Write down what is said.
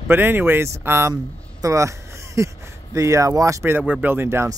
But anyways, the wash bay that we're building down